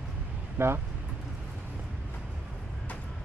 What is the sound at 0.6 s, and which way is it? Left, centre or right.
Speech, right.